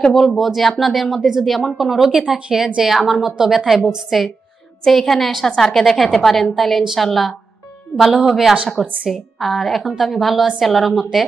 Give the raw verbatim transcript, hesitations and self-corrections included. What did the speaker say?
বলবো যে আপনাদের মধ্যে যদি এমন কোনো রোগী থাকে যে আমার মতো ব্যথায় ভুগছে, যে এখানে এসে স্যারকে দেখাইতে পারেন, তাহলে ইনশাল্লাহ ভালো হবে আশা করছি। আর এখন তো আমি ভালো আছি আল্লাহর রহমতে।